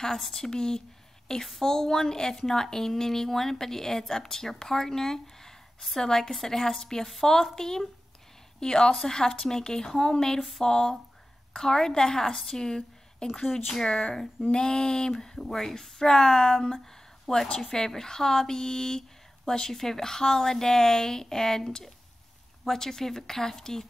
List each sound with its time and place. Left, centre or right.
0.3 s a woman's voice: centre
13.3 s a woman's voice: centre
13.8 s a woman's voice: left